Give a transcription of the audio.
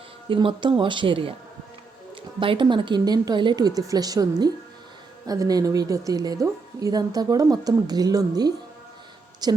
ఇది మొత్తం wash area. బయట మనకి Indian toilet with flush ఉంది, అది నేను వీడియో తీయలేదు. ఇదంతా కూడా మొత్తం గ్రిల్ ఉంది. చిన్న.